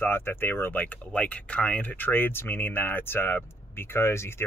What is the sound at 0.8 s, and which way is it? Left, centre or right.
Speech, left.